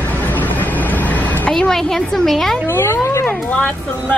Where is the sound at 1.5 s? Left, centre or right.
Centre.